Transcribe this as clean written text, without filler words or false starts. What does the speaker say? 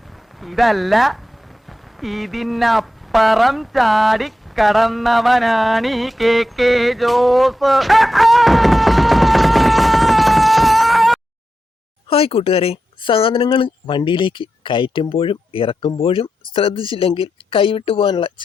ഇതല്ല, ഇതിനപ്പുറം ചാടിക്കടന്നവനാണീ KK Jose. Hi കൂട്ടുകാരെ, സാധനങ്ങൾ വണ്ടിയിലേക്ക് കയറ്റുമ്പോഴും ഇറക്കുമ്പോഴും ശ്രദ്ധിച്ചില്ലെങ്കിൽ കൈവിട്ടു പോകാനുള്ള.